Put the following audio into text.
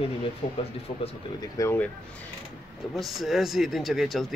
धीमे focus defocus होते हुए दिख रहे होंगे। तो बस ऐसी ही दिनचर्या चलती।